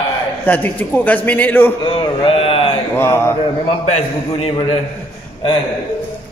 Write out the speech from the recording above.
Dah cukupkan seminit dulu. Alright. Wah. Memang best buku ni, brother. Kan?